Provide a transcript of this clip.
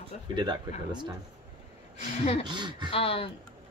We did that quicker this time.